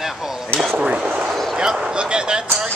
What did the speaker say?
That hole. H3. Yep, look at that target.